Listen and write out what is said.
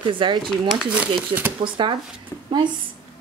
Apesar de um monte de gente já ter postado, mas